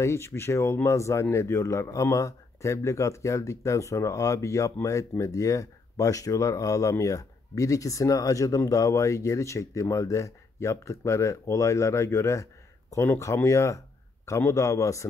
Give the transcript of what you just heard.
Hiçbir şey olmaz zannediyorlar ama tebligat geldikten sonra abi yapma etme diye başlıyorlar ağlamaya. Bir ikisine acıdım, davayı geri çektiğim halde yaptıkları olaylara göre konu kamuya, kamu davasına.